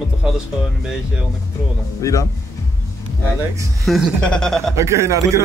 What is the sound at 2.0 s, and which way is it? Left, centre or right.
Speech, left.